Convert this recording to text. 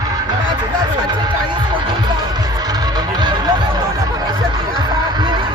5740 कोटींचा न भूतो न भविष्यती असा निधी.